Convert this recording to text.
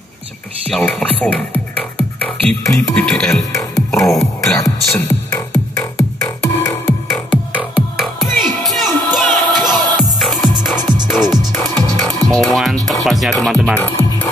Special perform Kipli PDL Production. 3, 2, 1, go! Oh, mantep bassnya teman-teman.